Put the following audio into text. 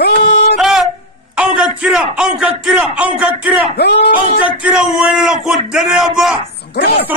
Aw ka kira, aw ka kira, aw ka kira, aw ka kira welela ko danayaba. K'a sɔrɔ.